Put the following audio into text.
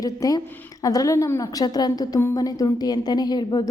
ಇರುತ್ತೆ. ಅದರಲ್ಲೂ ನಮ್ಮ ನಕ್ಷತ್ರ ಅಂತೂ ತುಂಬಾ ತುಂಟಿ ಅಂತಲೇ ಹೇಳ್ಬೋದು.